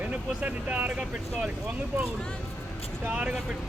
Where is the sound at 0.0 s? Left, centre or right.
Right.